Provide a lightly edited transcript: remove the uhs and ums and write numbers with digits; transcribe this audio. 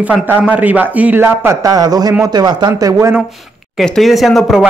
Fantasma arriba y la patada, dos emotes bastante buenos que estoy deseando probar.